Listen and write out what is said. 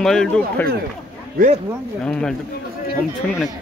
양말도 팔고. 왜 양말도 엄청나네.